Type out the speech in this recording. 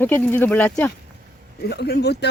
저렇게 된지도 몰랐죠? 여긴 못.